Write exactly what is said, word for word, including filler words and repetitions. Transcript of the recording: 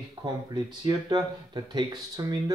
Komplizierter, der Text zumindest.